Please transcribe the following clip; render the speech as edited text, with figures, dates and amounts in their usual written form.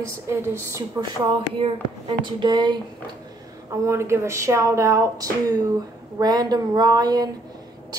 It is Super Shaw here, and today I want to give a shout out to Random Ryan,